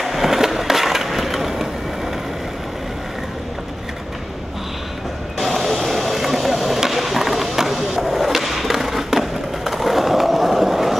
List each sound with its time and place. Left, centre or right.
0.0 s skateboard: centre
5.4 s vehicle: centre